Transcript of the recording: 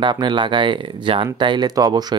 আপনি লাগায় যান তাইলে তো অবশ্যই।